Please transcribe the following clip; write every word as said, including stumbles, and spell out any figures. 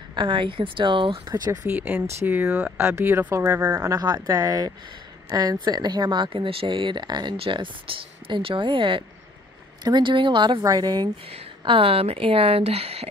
Uh, you can still put your feet into a beautiful river on a hot day and sit in a hammock in the shade and just enjoy it. I've been doing a lot of writing, um, and